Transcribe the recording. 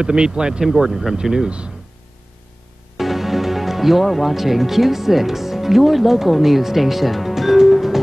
At the meat plant, Tim Gordon, KREM 2 News. You're watching Q6, your local news station.